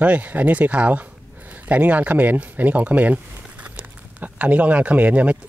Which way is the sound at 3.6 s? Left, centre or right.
Right.